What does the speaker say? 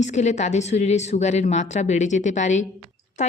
খেলে তাদের শরীরে সুগারের মাত্রা বেড়ে যেতে পারে। তাই।